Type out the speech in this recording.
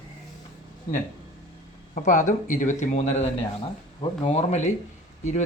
ഇങ്ങനെ. അപ്പോൾ അതും 23.5 തന്നെയാണ്. അപ്പോൾ നോർമലി.